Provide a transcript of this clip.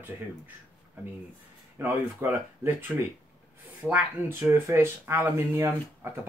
Are huge. I mean, you know, you've got a literally flattened surface, aluminium at the